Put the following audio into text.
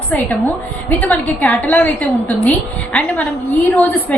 Item with మనకి catalogue అయితే ఉంటుంది. అండ్ మనం ఈ రోజు.